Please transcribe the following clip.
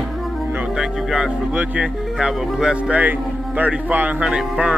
You know, thank you guys for looking. Have a blessed day. 3500 burn.